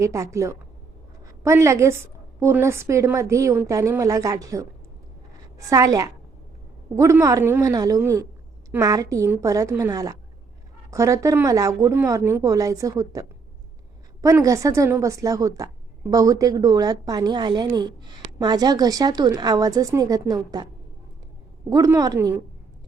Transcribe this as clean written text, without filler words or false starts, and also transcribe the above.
टाकलं. पण लगेच पूर्ण स्पीडमध्ये येऊन त्याने मला गाठलं. "साल्या, गुड मॉर्निंग," म्हणालो मी. मार्टिन परत म्हणाला. खरं तर मला गुड मॉर्निंग बोलायचं होतं, पण घसा जणू बसला होता. बहुतेक डोळ्यात पाणी आल्याने माझ्या घशातून आवाजच निघत नव्हता. "Good morning."